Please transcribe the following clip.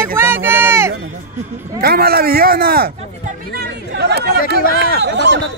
¡Juegue! ¡Cama la villona! Aquí va.